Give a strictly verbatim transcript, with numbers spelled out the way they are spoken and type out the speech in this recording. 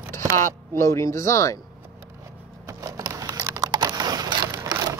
top loading design.